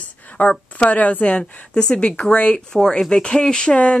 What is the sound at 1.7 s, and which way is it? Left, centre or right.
Speech, centre.